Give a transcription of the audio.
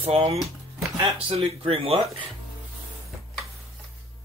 From Absolute Grimwork.